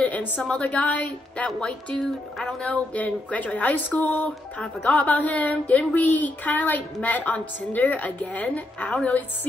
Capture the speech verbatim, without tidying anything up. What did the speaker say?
And some other guy, that white dude, I don't know. Then graduated high school, kind of forgot about him. Then we kind of like met on Tinder again. I don't know, it's